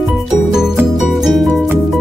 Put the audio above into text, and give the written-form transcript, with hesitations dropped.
(no speech)